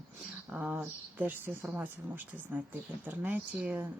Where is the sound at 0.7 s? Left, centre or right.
Right.